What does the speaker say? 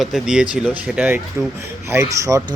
দিয়েছিল সেটা একটু হাইট শর্ট।